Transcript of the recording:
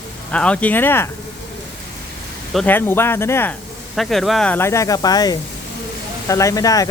อ่ะเอาจริงนะเนี่ย ตัวแทนหมู่บ้านนะเนี่ย ถ้าเกิดว่าไลฟ์ได้ก็ไป ถ้าไลฟ์ไม่ได้